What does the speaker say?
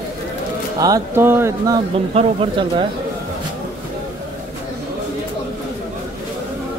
आज तो इतना बम्पर ऑफर चल रहा है।